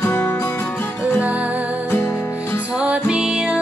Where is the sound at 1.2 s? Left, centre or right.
Right.